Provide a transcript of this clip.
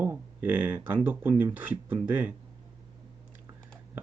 예, 강덕구 님도 이쁜데.